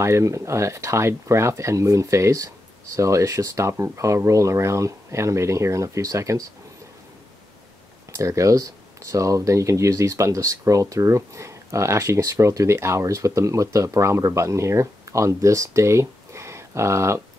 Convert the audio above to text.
Tide graph and moon phase. So it should stop rolling around animating here in a few seconds. There it goes. So then you can use these buttons to scroll through. Actually, you can scroll through the hours with the barometer button here on this day.